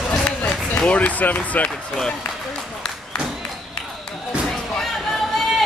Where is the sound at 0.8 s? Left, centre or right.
Centre.